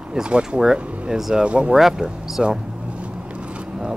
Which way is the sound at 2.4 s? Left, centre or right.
Centre.